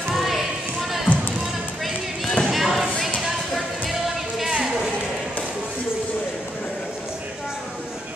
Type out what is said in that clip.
High, and you wanna bring your knees out and bring it up towards the middle of your chest.